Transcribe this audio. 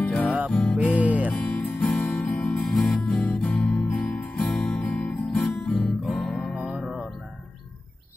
Jepit. Corona.